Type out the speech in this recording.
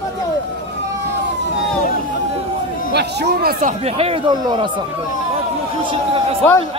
وحشومه صاحبي، حيدوا اللور صاحبي.